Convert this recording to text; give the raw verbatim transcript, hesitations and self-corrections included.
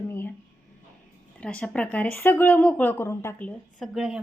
तुम्ही घ्या. तर अशा प्रकारे सगळं मोकळं करून टाकलं सगळं ह्या.